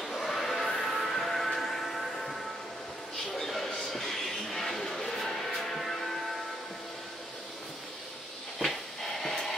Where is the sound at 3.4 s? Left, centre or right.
Centre.